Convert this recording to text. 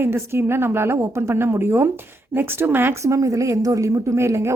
இந்த ஸ்கீமில் நம்மளால் ஓப்பன் பண்ண முடியும். நெக்ஸ்ட்டு மேக்ஸிமம் இதில் எந்த ஒரு லிமிட்டுமே இல்லைங்க.